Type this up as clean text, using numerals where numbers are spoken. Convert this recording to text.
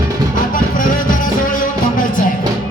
आपण प्रवेशद्वाराजवळ येऊन थांबायचं आहे.